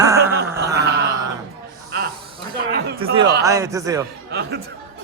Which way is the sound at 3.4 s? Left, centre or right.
Centre.